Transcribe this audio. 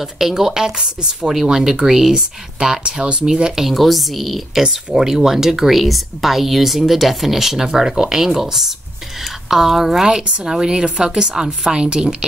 If angle X is 41 degrees, that tells me that angle Z is 41 degrees by using the definition of vertical angles. All right, so now we need to focus on finding